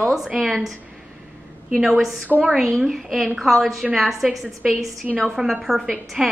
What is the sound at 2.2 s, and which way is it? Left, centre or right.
Speech, right.